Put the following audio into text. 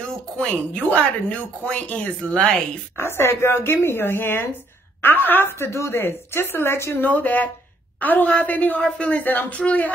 New queen. You are the new queen in his life. I said, girl, give me your hands. I have to do this just to let you know that I don't have any hard feelings and I'm truly